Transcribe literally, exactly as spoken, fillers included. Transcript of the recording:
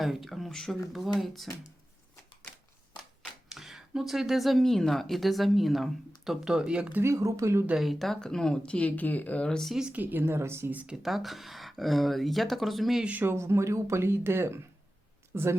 А ну, що відбувається? Ну, це йде заміна, йде заміна. Тобто, як дві групи людей, так? Ну, ті, які е, російські і не російські, так? Е, Я так розумію, що в Маріуполі йде заміна.